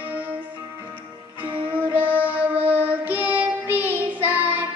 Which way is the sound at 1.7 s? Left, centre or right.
Right.